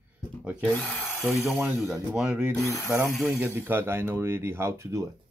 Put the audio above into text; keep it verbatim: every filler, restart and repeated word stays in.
Okay, so you don't wanna do that. You wanna really, but I'm doing it because I know really how to do it.